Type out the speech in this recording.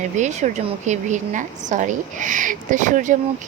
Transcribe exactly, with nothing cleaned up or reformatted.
ভিড়, সূর্যমুখীর ভিড় না, সরি। তো সূর্যমুখী।